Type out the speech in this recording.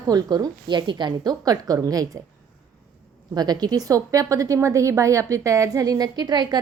Hole करून या ठिकाणी तो कट करून घ्यायचा आहे. बघा किती सोप्या पद्धतीमध्ये ही बाही आपली तयार झाली. नक्की ट्राय करा.